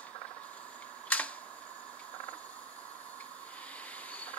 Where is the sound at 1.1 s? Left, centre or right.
Left.